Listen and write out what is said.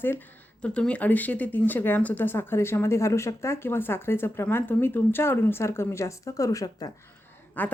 असेल तर तुम्ही 250 ते 300 ग्रॅमसुद्धा साखर याच्यामध्ये घालू शकता किंवा साखरेचं प्रमाण तुम्ही तुमच्या आवडीनुसार कमी जास्त करू शकता. आता.